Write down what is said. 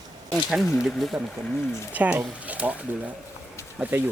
ตรงชั้นหินลึกๆอะมันจะไม่มี ใช่ เราเคาะดูแล้ว มันจะอยู่